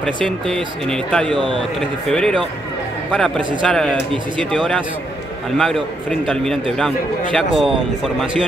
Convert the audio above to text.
Presentes en el estadio 3 de febrero para presenciar a las 17 horas Almagro frente al Almirante Brown, ya con formación.